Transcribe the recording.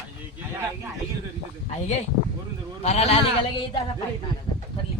आहे गे. पराला आले का लगे इथं असा पाय मारायचा. ठरली.